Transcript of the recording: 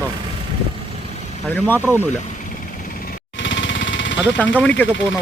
അതിന് മാത്രമൊന്നുമില്ല. അത് തങ്കമണിക്കൊക്കെ പോകുന്ന.